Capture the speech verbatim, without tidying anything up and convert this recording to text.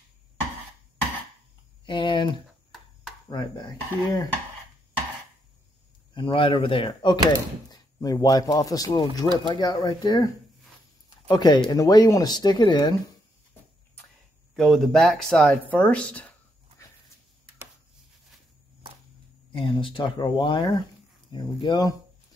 And right back here. And right over there. Okay, let me wipe off this little drip I got right there. Okay, and the way you want to stick it in, go with the back side first. And let's tuck our wire. Here we go.